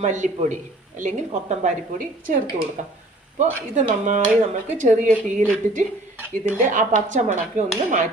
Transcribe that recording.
മല്ലിപ്പൊടി അല്ലെങ്കിൽ കൊത്തമ്പാരിപ്പൊടി ചേർത്ത് കൊടുക്കാം. അപ്പോൾ ഇത് നന്നായി നമുക്ക് ചെറിയ തീയിലിട്ടിട്ട് ഇതിന്റെ ആ പച്ചമണക്കെ ഒന്ന് മാറ്റി.